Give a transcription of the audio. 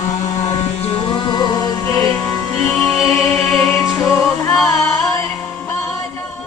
যোগে নিয়েছো ভার।